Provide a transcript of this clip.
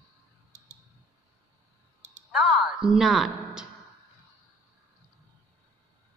Nod. Not.